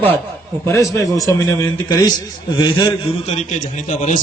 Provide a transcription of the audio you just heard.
બાદ હું પરેશભાઈ ગોસ્વામીને વિનંતી કરીશ, વેધર ગુરુ તરીકે જાણીતા પરેશ.